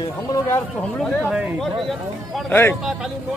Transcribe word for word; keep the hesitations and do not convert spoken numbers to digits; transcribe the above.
हम लोग यार, तो हम लोग तो हैं।